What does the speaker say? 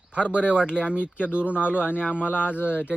फार बरे वाटले. आम्ही इतक्या दुरून आलो आणि आम्हाला आज.